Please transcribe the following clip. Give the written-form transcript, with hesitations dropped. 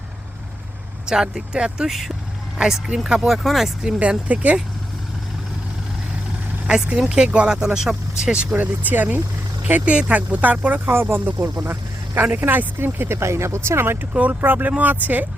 চারদিকটা এত। আইসক্রিম খাবো এখন ice cream van থেকে। আইসক্রিম খেয়ে গলা তলা সব শেষ করে দিচ্ছি আমি। খেতেই থাকবো, তারপরে খাওয়া বন্ধ করব না, কারণ এখানে আইসক্রিম খেতে পাই না, বুঝছেন? আমার একটু কোল্ড প্রবলেমও আছে।